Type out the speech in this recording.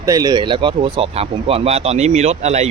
ได้เลย แล้วก็โทรสอบถามผมก่อนว่าตอนนี้มีรถอะไร